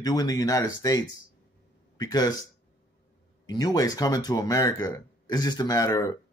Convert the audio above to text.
Do in the United States, because Inoue's coming to America. It's just a matter